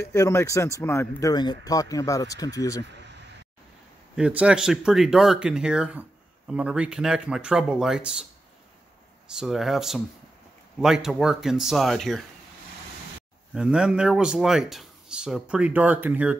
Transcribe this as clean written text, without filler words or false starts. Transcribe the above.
It'll make sense when I'm doing it. Talking about it's confusing. It's actually pretty dark in here. I'm going to reconnect my trouble lights so that I have some light to work inside here. And then there was light. So pretty dark in here.